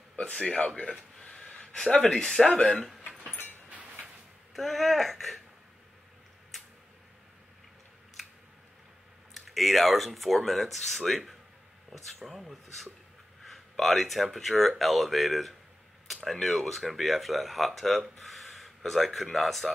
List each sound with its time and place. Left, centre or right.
0.3 s speech: left
1.2 s a sound: centre
1.9 s speech: left
2.1 s speech: centre
4.6 s speech: centre
9.3 s speech: centre